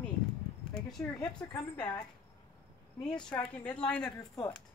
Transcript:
Knee. Making sure your hips are coming back. Knee is tracking midline of your foot.